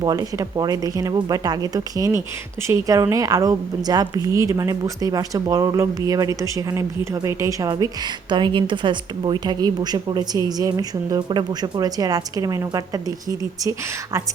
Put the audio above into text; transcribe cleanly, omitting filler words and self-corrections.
বলে সেটা পরে দেখে নেবো, বাট আগে তো খেয়ে নিই। তো সেই কারণে আরও যা ভিড়, মানে বুঝতেই পারছো বড় লোক বিয়ে বাড়ি, তো সেখানে ভিড় হবে, এটাই স্বাভাবিক। তো আমি কিন্তু ফার্স্ট বৈঠাকেই বসে পড়েছি, এই যে আমি সুন্দর করে বসে পড়েছি। আর আজকের মেনু কার্ডটা দেখিয়ে দিচ্ছি। আজকে।